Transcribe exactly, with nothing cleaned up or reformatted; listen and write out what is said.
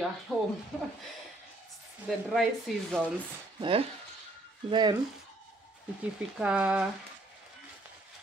Home the dry seasons, eh? Then ikifika.